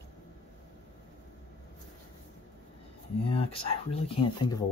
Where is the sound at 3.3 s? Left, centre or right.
Left.